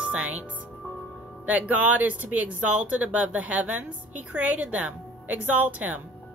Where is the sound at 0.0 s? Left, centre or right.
Right.